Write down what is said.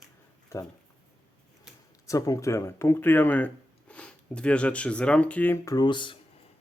Ten. Co punktujemy? Punktujemy dwie rzeczy z ramki plus.